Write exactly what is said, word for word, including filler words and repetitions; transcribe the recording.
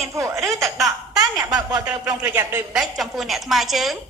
ភក់ឬទឹកដក់តើអ្នកបើកបរត្រូវប្រុងប្រយ័ត្នដូចម្តេចចំពោះអ្នកថ្មើរជើង?